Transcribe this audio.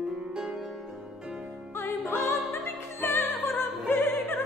I'm on the clever.